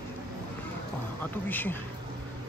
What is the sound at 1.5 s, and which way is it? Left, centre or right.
Speech, centre.